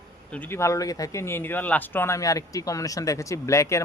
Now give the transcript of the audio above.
তো যদি ভালো লেগে থাকে নিয়ে নিতে পারেন। লাস্ট ওয়ান আমি আরেকটি কম্বিনেশন দেখাচ্ছি ব্ল্যাকের।